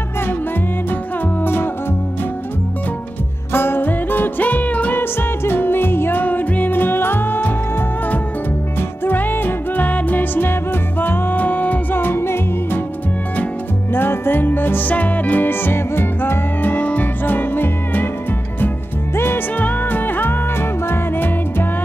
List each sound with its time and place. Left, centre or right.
1.4 s music: left
3.5 s music: left
5.4 s music: left
9.0 s music: left
13.9 s music: left
19.1 s music: left